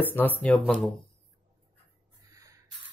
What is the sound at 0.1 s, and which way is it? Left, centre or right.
Speech, centre.